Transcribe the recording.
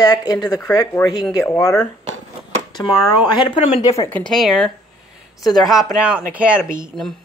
Back into the creek where he can get water tomorrow. I had to put them in a different container so they're hopping out and the cat will be eating them.